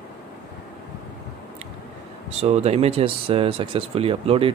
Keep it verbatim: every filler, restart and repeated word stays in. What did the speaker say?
So the image has uh, successfully uploaded.